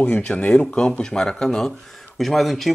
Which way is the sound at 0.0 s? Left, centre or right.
Left.